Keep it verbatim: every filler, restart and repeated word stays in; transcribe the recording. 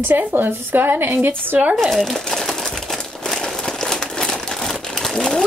Today, let's just go ahead and get started.